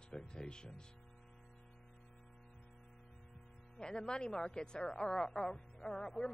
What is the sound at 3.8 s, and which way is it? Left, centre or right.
A woman's voice, centre.